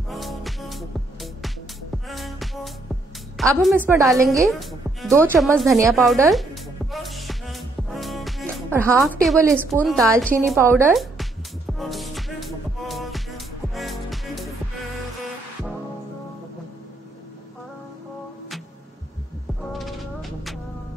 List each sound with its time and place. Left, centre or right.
0.1 s music: centre
3.3 s a woman's voice: centre
10.4 s music: centre
19.7 s music: centre